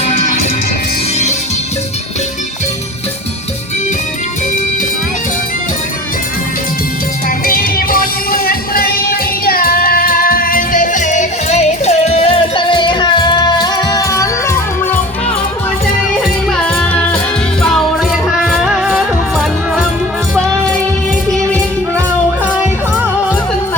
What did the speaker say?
มีมนต์เหมือนในนิยายจะเสกให้เธอเสน่หา ลุ่มหลงมอบหัวใจให้มา เฝ้าเรียกหาทุกวันรำไป ชีวิตเราเคยโฆษณา